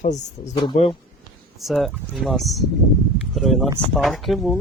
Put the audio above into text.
Зробив. Це у нас три надставки були.